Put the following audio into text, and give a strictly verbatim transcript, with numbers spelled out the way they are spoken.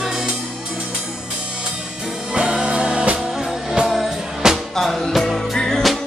I love you.